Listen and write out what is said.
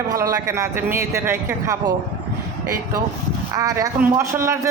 ভালো লাগে না যে মেয়েদের রেখে খাবো। এই তো। আর এখন মশলার যে